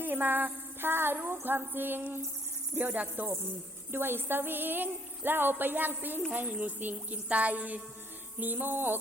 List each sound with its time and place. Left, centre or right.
0.0 s speech: right